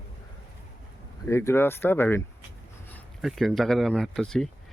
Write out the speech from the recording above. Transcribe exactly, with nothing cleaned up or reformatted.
এই দুটো রাস্তা পাবেন। জায়গাটা আমি হাঁটতেছি।